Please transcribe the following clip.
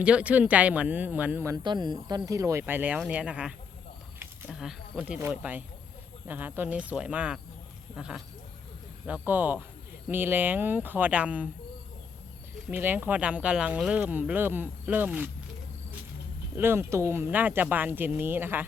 เยอะชื่นใจเหมือนต้นที่โรยไปแล้วเนี่ยนะคะ ต้นที่โรยไป นะคะ ต้นนี้สวยมาก นะคะ แล้วก็มีแร้งคอดำ มีแร้งคอดำกำลังเริ่มตูมน่าจะบานเย็นนี้นะคะ